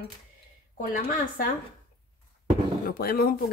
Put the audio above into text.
la masa. Nos ponemos un poquito.